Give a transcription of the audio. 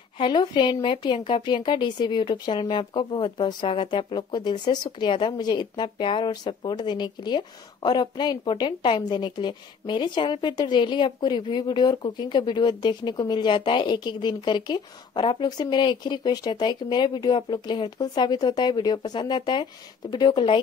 Hello friend, मैं Priyanka, Priyanka DCB YouTube channel में आपका बहुत बहुत स्वागत है। आप लोग को दिल से शुक्रिया अदा मुझे इतना प्यार और सपोर्ट देने के लिए और अपना इंपॉर्टेंट टाइम देने के लिए। मेरे चैनल पर तो डेली आपको रिव्यू वीडियो और कुकिंग का वीडियो देखने को मिल जाता है एक एक दिन करके। और आप लोग से मेरा एक ही रिक्वेस्ट रहता है कि मेरा वीडियो आप लोग के लिए हेल्पफुल साबित होता है, वीडियो पसंद आता है तो वीडियो को लाइक।